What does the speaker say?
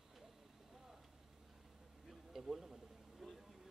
ए, बोल ना मध्ये.